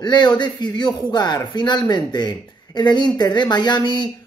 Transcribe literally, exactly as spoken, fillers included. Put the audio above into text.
Leo decidió jugar finalmente en el Inter de Miami.